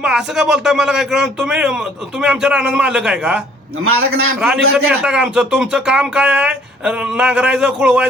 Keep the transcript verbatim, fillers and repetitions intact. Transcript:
मग असं का बोलताय? मला काय कळलं. तुम्ही तुम्ही आमच्या रानात मालक आहे का? मालक नाही आमची उधार रान विकत द्या ना. घेता का आमचं? तुमचं काम काय आहे? नांगरायचं, कुळवायचं.